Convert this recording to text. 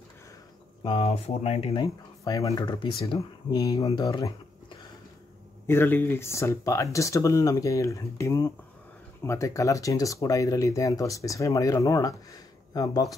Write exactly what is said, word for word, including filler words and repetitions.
Four ninety nine, five hundred rupees ಇದು. ಈ ಒಂದು ಇದರಲ್ಲಿ ಸ್ವಲ್ಪ ಅಡ್ಜಸ್ಟಬಲ್ ನಮಗೆ ಡಿಮ್ ಮತ್ತು ಕಲರ್ ಚೇಂಜಸ್ ಕೂಡ ಇದರಲ್ಲಿ ಇದೆ ಅಂತ ಅವ್ರು ಸ್ಪೆಸಿಫೈ ಮಾಡಿದ್ರು. ನೋಡೋಣ ಬಾಕ್ಸ್.